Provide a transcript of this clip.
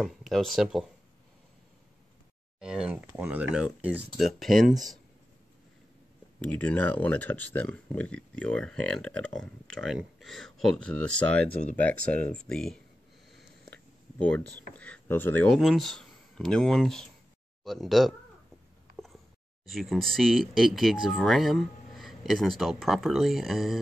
That was simple. And one other note is the pins. You do not want to touch them with your hand at all. Try and hold it to the sides of the back side of the boards. Those are the old ones, new ones, buttoned up. As you can see, 8 gigs of RAM is installed properly, and